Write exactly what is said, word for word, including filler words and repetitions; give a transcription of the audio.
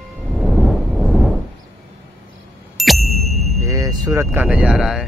ये सूरत का नज़ारा है।